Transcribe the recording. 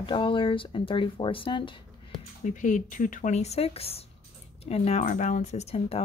$34. We paid $226, and now our balance is